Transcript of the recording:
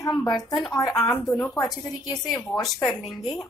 हम बर्तन और आम दोनों को अच्छे तरीके से वॉश कर लेंगे।